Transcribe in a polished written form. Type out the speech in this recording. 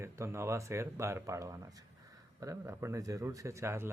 તો નવા શેર બહાર પાડવાના છે, બરાબર? આપણને જરૂર છે 4 લાખ.